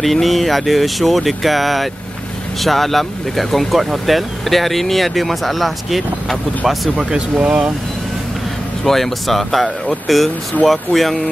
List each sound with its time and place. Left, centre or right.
0.0 s speech: centre
7.0 s speech: right
8.8 s speech: centre